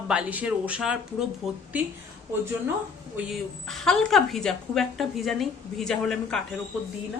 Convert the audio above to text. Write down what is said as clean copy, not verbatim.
বালিশের ওষার পুরো ভর্তি, ওর জন্য ওই হালকা ভিজা, খুব একটা ভিজা নেই, ভিজা হলে আমি কাঠের ওপর দিই না।